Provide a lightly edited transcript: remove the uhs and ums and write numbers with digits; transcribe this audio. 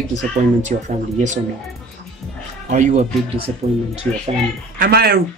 Disappointment to your family, yes or no? Are you a big disappointment to your family? Am I a